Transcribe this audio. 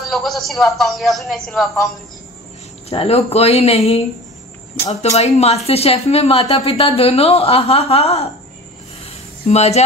लोगों से सिलवा पाऊंगी, अभी नहीं सिलवा पाऊंगी। चलो कोई नहीं, अब तो भाई मास्टर शेफ में माता पिता दोनों, आहा हा, मजा।